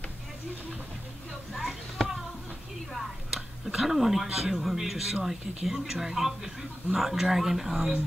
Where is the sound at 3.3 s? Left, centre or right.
Centre.